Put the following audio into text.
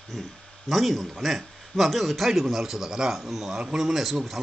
うん。何に乗るのかね。まあ、とにかく体力のある人だから、もうこれもね、すごく楽